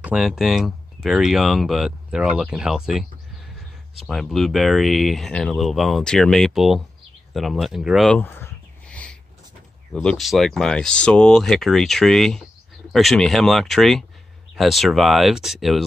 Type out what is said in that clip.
Planting, very young, but they're all looking healthy. It's my blueberry and a little volunteer maple that I'm letting grow. It looks like my sole hickory tree, or excuse me, hemlock tree, has survived. It was